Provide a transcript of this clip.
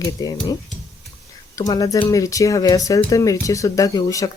घेते मी. तुम्हाला जर मिरची हवी असेल तर मिरचीसुद्धा घेऊ शकता.